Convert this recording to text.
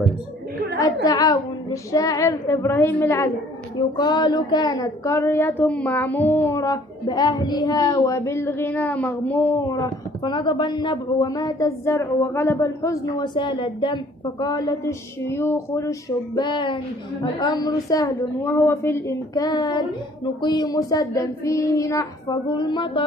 التعاون للشاعر إبراهيم العزب. يقال كانت قرية معمورة بأهلها وبالغنى مغمورة، فنضب النبع ومات الزرع وغلب الحزن وسال الدم، فقالت الشيوخ للشبان: الأمر سهل وهو في الإمكان، نقيم سدا فيه نحفظ المطر.